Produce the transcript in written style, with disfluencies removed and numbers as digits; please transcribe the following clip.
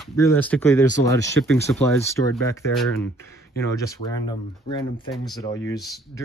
Realistically, there's a lot of shipping supplies stored back there, and, you know, just random things that I'll use.